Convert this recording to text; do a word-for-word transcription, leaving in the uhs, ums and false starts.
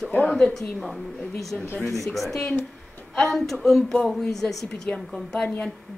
To all the team on Vision It's really twenty sixteen, and to Umpo, who is a C P T M companion.